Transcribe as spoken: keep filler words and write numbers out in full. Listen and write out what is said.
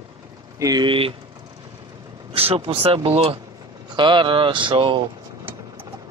І щоб усе було хорошо.